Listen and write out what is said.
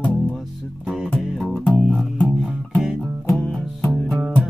はステレオに、結婚する。